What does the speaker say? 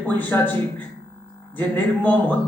পৈশাচিক যে নির্মম।